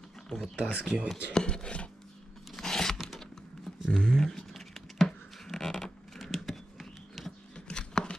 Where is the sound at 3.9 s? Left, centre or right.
Centre.